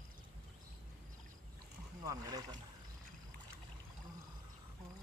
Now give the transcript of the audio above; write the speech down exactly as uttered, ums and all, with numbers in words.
นอนก็ได้สัน